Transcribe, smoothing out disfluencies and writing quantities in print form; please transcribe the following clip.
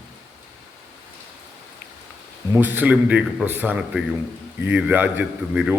മുസ്ലിം league പ്രസ്ഥാനത്തെയും ഈ രാജ്യത്ത്.